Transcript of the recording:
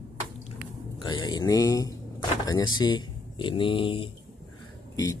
Kayak ini katanya sih ini.